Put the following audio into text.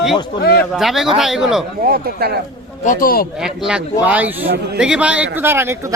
যাবে কোথায় এগুলো? কত? 1,22,000। দেখি ভাই, একটু দাঁড়ান, একটু।